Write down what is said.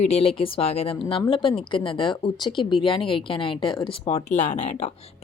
വീഡിയോയിലേക്ക് സ്വാഗതം. നമ്മളിപ്പോൾ നിൽക്കുന്നത് ഉച്ചയ്ക്ക് ബിരിയാണി കഴിക്കാനായിട്ട് ഒരു സ്പോട്ടിലാണ് കേട്ടോ.